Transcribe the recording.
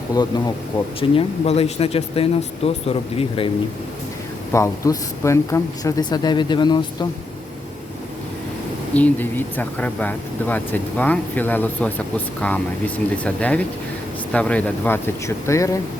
Холодного копчення, балична частина 142 гривні. Палтус спинка 69,90. І дивіться, хребет 22, філе лосося кусками 89, ставрида 24.